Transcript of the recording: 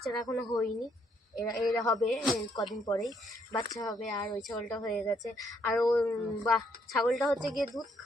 বাচ্চারা এখনো হয়নি, এরা এরা হবে কদিন পরেই বাচ্চা হবে। আর ওই ছাগলটা হয়ে গেছে। আর ও বাহ, ছাগলটা হচ্ছে গিয়ে দুধ।